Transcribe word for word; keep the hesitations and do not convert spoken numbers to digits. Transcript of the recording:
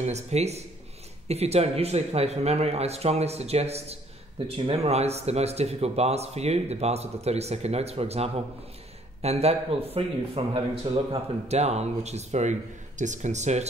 In this piece. If you don't usually play from memory, I strongly suggest that you memorize the most difficult bars for you, the bars with the thirty second notes, for example, and that will free you from having to look up and down, which is very disconcerting.